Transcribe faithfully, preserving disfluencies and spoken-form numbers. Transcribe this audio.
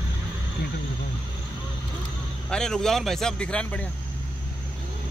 अरे रुक जाओ ना भाई साहब, दिख रहा है ना बढ़िया।